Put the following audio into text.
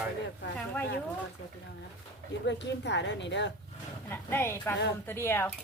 เลือกปลา ค้างไว้อยู่ พี่น้องนะยึดไว้ครีมถ่ายเด้อนี่เด้อ น่ะได้ปลากลมตัวเดียว